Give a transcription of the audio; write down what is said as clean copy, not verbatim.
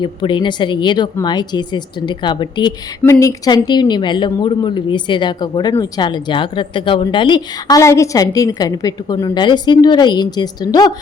ఎప్పుడైనా సరే ఏదో ఒక మాయ చేసేస్తుంది. కాబట్టి మరి నీకు చంటి నీ మెల్ల మూడు ముళ్ళు వేసేదాకా కూడా నువ్వు చాలా జాగ్రత్తగా ఉండాలి. అలాగే చంటిని కనిపెట్టుకొని ఉండాలి. సింధూర ఏం చేస్తుందో.